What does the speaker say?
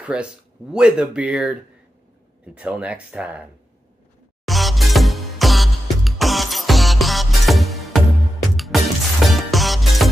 Chris with a beard. Until next time.